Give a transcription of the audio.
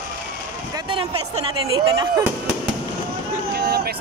Ganda ng pesto natin dito na.